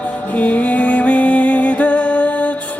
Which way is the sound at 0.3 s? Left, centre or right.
Centre.